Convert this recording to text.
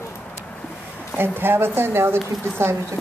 And Tabitha, now that you've decided to